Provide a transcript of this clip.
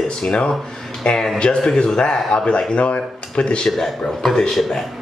This, you know? And just because of that, I'll be like, you know what? Put this shit back, bro. Put this shit back.